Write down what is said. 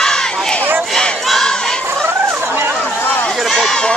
You get a big.